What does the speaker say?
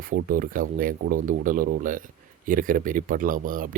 Photo இருக்குது, அவங்க என் கூட வந்து உடலுறவில் இருக்கிற மாரி பண்ணலாமா?